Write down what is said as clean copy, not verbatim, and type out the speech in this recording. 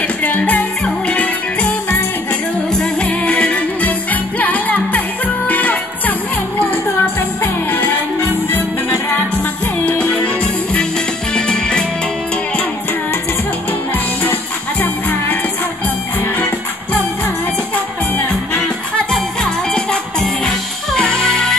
เรื่องได้ชู ที่ไม่เคยรู้เคยเห็น เพลอหลับไปครู ฉันเห็นงูตัวเป็นๆมันมารักมาเข็น ทำท่าจะชกตรงไหน ทำท่าจะชกตรงไหน ทำท่าจะกัดตรงไหน ทำท่าจะกัดตรงไหน